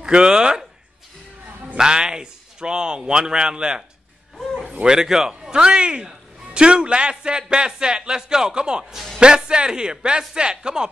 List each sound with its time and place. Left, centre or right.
0.0 s a man's voice: right
1.8 s a man's voice: centre
4.8 s a man's voice: centre